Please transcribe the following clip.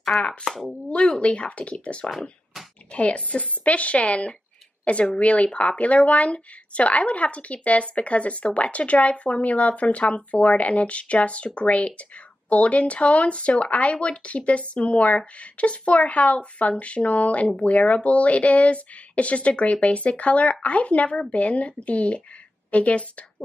Absolutely have to keep this one. Okay, Suspicion is a really popular one. So I would have to keep this because it's the wet to dry formula from Tom Ford and it's just great golden tones. So I would keep this more just for how functional and wearable it is. It's just a great basic color. I've never been the biggest